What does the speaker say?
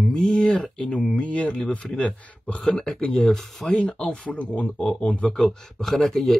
Meer en hoe meer, liewe vriende, begin ek en jy 'n fyn aanvoeling ontwikkel, begin ek en jy.